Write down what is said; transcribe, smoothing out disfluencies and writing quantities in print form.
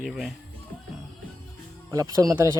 Palapson man ta ni siya.